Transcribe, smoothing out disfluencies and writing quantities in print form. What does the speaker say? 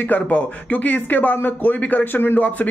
कर पाओ, क्योंकि इसके बाद में कोई भी करेक्शन विंडो आप सभी।